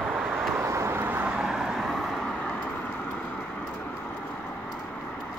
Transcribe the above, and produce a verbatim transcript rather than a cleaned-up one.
(no speech)